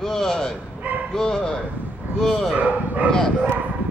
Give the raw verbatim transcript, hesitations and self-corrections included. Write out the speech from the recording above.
Good, good, good. Yes.